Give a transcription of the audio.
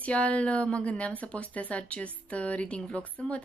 Inițial mă gândeam să postez acest reading vlog sâmbătă.